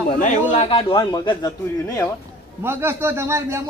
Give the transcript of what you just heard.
મને એવું લાગે આ ડોહાન મગજ જતું રહ્યું નહીં હવે. મગજ તો તમારે બે.